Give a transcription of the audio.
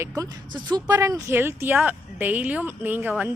So super and ஹெல்த்தியாக டெய்லியும் நீங்கள் வந்து.